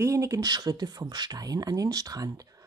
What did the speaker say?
Wenigen Schritte vom Stein an den Strand.